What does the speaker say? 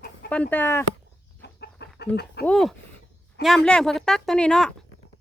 ปันตา อู้ ยามแรงเพิ่นก็ตักตรงนี้เนาะ